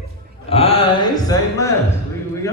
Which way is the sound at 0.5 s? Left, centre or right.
Centre.